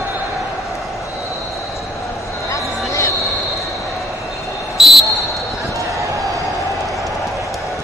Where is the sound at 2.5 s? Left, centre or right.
Left.